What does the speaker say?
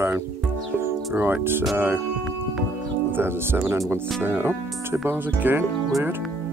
Right, so 1,700, 1,000, oh, 2 bars again, weird.